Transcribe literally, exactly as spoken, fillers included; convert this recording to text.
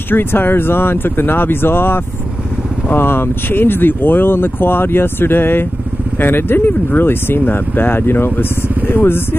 Street tires on, took the knobbies off, um, changed the oil in the quad yesterday, and it didn't even really seem that bad. You know, it was, it was, you